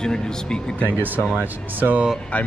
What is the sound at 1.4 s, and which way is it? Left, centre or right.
Speech, right.